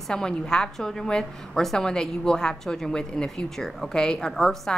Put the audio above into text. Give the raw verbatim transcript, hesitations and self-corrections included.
Someone you have children with or someone that you will have children with in the future, okay? An earth sign.